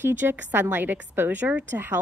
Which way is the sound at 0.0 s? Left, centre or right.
Right.